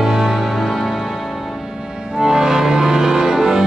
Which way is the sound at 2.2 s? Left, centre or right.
Centre.